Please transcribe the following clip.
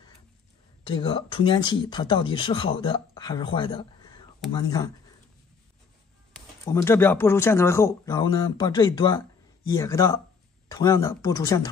这个充电器它到底是好的还是坏的。我们你看，我们这边拨出线头以后，然后呢，把这一端也给它同样的拨出线头。